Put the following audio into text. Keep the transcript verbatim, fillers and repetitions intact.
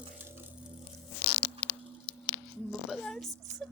Babalar.